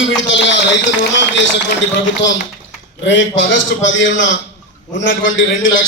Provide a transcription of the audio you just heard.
విడతలుగా రైతు రుణమాఫీ చేసినటువంటి ప్రభుత్వం రేపు ఆగస్టు 15న ఉన్నటువంటి 2 లక్షల.